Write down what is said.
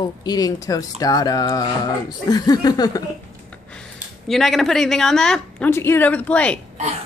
Eating tostadas. You're not gonna put anything on that? Why don't you eat it over the plate?